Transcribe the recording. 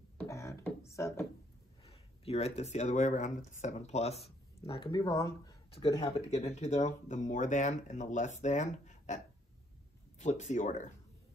Add 7. If you write this the other way around with the 7 plus, not gonna be wrong. It's a good habit to get into though. The more than and the less than, that flips the order.